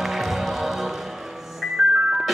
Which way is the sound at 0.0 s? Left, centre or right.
Centre.